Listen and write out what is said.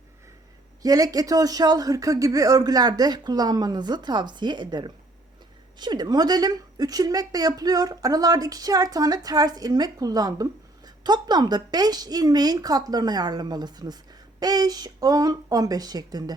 Yelek, etol, şal, hırka gibi örgülerde kullanmanızı tavsiye ederim. Şimdi modelim 3 ilmekle yapılıyor. Aralarda ikişer tane ters ilmek kullandım. Toplamda 5 ilmeğin katlarını ayarlamalısınız. 5, 10, 15 şeklinde.